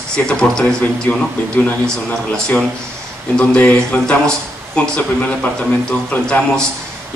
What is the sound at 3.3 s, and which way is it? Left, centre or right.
Speech, centre.